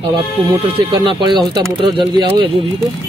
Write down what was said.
अब आपको motor check करना पड़ेगा, हो सकता है मोटर जल गया हो या जो भी। तो।